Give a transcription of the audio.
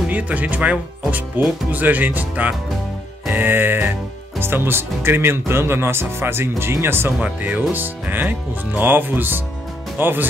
Bonito, a gente vai aos poucos, a gente estamos incrementando a nossa fazendinha São Mateus, né? Com os novos